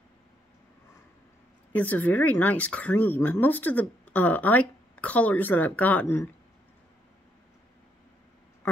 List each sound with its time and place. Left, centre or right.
1.7 s speech: centre